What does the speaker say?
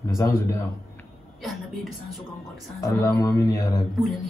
No sansude aw. Yo Allah ɓeydu sansugol ngol, sansa. Allahumma amin ya rabbi. Ɓurani.